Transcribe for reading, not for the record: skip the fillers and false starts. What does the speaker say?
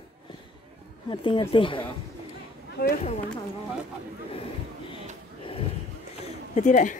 Ngerti ngerti. 去一去揾份咯。 Jadi rek.